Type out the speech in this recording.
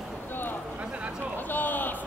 자세 낮춰.